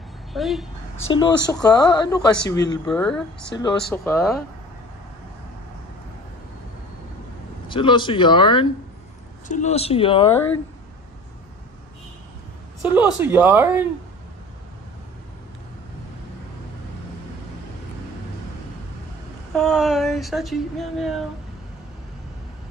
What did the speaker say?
Ay, seloso ka? Ano ka si Wilbur? Seloso ka? Seloso yarn? Seloso yarn? Seloso yarn? Hi, Sachi, meow meow.